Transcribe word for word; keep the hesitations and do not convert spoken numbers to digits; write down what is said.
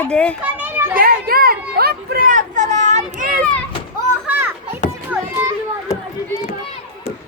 Hadi. Gel gel. Hop buraya atladım. Oha. Hepsi boş.